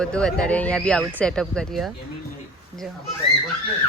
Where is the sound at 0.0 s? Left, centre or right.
Centre.